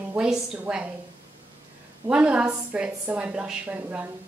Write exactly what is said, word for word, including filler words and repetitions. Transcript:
Waste away. One last spritz so my blush won't run.